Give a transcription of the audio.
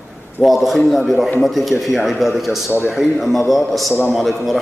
Va adkhilna bi rahmatika fi ibadika as-solihin. Amma ba'd. Assalomu alaykum.